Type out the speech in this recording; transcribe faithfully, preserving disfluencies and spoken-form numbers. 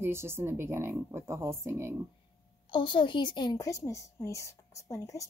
He's just in the beginning with the whole singing. Also, he's in Christmas when he's explaining Christmas.